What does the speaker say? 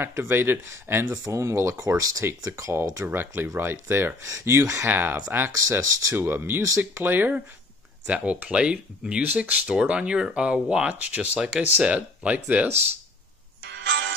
Activate it, and the phone will, of course, take the call directly right there. You have access to a music player that will play music stored on your watch, just like I said, like this.